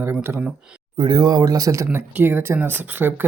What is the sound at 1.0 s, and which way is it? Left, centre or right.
Speech, right.